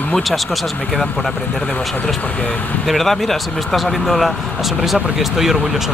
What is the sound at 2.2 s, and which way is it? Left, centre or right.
Speech, left.